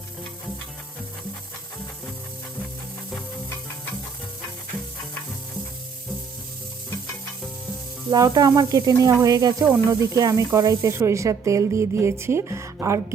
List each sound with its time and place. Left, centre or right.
8.1 s speech: right